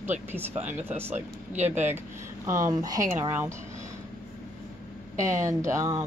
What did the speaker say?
Like piece of amethyst, like yay big, hanging around. And